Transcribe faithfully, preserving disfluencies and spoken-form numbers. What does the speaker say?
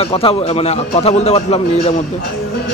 কথা মানে কথা বলতে পারলাম নিজেদের মধ্যে।